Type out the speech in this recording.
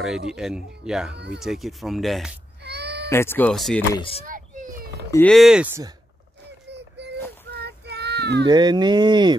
Ready, and yeah, we take it from there. Let's go see this. Yes. Ndeni.